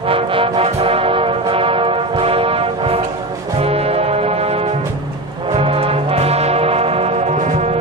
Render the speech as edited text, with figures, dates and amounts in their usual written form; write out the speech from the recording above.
(no speech)